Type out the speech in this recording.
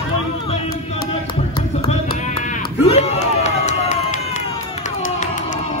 Face the next participant.